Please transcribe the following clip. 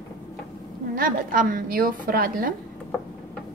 እና በጣም ይወፍራልም።